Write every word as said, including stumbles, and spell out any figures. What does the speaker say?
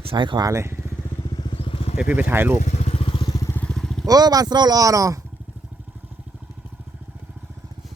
ซ้ายขวาเลย เดี๋ยวพี่ไปถ่ายรูป โอ้บานสโรลอเนาะ